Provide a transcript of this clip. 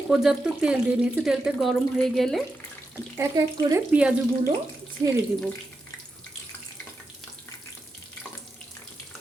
পর্যাপ্ত তেল দিয়ে নিয়েছি। তেলটা গরম হয়ে গেলে এক এক করে পেঁয়াজগুলো ছেড়ে দিব।